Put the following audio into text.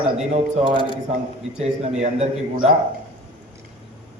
దినోత్సవానికి విచ్చేసిన మీ అందరికీ కూడా.